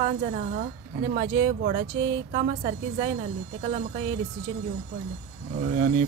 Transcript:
5 जाणां आहा आनी म्हाजे वॉर्डाचे कामां सारकी जायनासली, तेका लागून म्हाका हें डिसिजन घेवंक पडलें. आनी.